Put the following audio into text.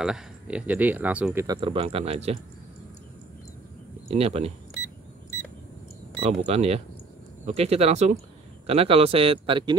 Ya, jadi langsung kita terbangkan aja. Ini apa nih? Oh, bukan ya. Oke, kita langsung, karena kalau saya tarik ini.